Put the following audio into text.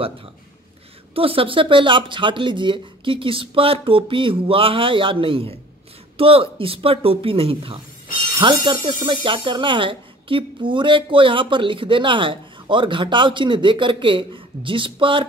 था। तो सबसे पहले आप छांट लीजिए कि किस पर टोपी हुआ है या नहीं है। तो इस पर टोपी नहीं था। हल करते समय क्या करना है कि पूरे को यहाँ पर लिख देना है और घटाव चिन्ह दे करके जिस पर।